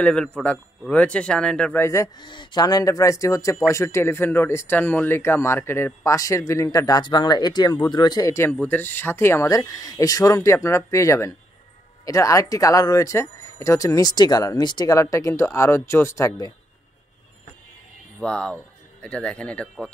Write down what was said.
Available product রয়েছে শাহানা এন্টারপ্রাইজে। শাহানা এন্টারপ্রাইজটি হচ্ছে 65 elephant road, eastern Mallika মার্কেটের পাশের বিল্ডিংটা, ডাচ বাংলা এটিএম বুথ রয়েছে। এটিএম বুথের সাথেই আমাদের এই শোরুমটি আপনারা পেয়ে যাবেন। এটার আরেকটি কালার রয়েছে, এটা হচ্ছে মিষ্টি কালার। মিষ্টি কালারটা কিন্তু আরও জোস থাকবে। ওয়াও, এটা দেখেন, এটা কত।